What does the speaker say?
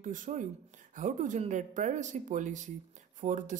To show you how to generate privacy policy for the